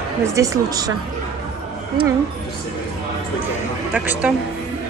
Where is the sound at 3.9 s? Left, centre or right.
Centre.